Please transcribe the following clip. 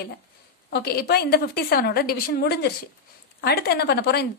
Okay, இப்போ இந்த 57ஓட division முடிஞ்சிருச்சு. அடுத்து என்ன பண்ண போகிறோம்? இந்த